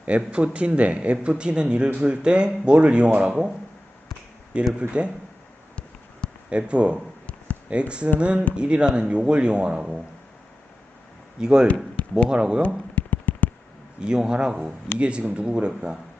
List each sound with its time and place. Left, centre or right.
0.0 s speech: centre
4.8 s speech: centre
6.5 s speech: centre
11.3 s speech: centre
12.0 s a sound: centre
12.3 s speech: centre
12.6 s a sound: left
14.0 s speech: centre